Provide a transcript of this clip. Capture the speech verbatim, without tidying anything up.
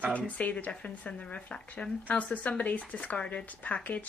You can see the difference in the reflection. Also, somebody's discarded package.